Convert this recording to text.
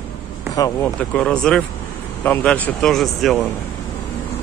А вон такой разрыв. Там дальше тоже сделано.